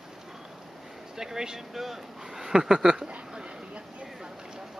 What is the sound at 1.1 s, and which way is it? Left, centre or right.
Speech, centre.